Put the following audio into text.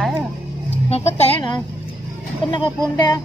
Nó có té nè. Có nó có phun đeo.